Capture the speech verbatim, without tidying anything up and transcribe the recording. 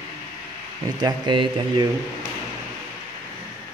នេះផ្ទះគេផ្ទះយើង។